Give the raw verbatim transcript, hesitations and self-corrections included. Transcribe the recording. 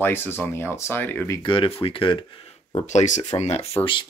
Splices on the outside. It would be good if we could replace it from that first.